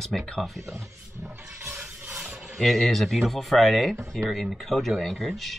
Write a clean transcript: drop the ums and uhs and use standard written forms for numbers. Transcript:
Let's make coffee though. It is a beautiful Friday here in Cojo Anchorage.